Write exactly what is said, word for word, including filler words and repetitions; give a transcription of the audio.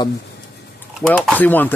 Um, well, see one thing.